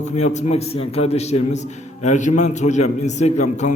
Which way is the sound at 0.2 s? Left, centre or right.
Left.